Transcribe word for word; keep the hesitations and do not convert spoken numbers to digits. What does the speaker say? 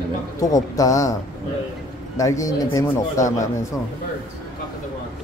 독 없다. 날개 있는 뱀은 없다 하면서.